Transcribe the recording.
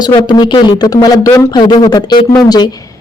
सुरुवात तुम्ही केली तर तुम्हाला दोन फायदे होतात. एक म्हणजे